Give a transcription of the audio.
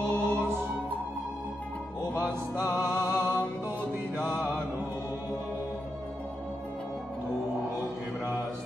O bastardo tirano, tú que quebraste.